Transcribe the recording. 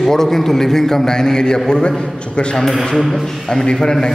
বড় কিন্তু living cum dining area পড়বে, চোখের সামনে ভেসে উঠবে। আমি ডিফারেন্ট।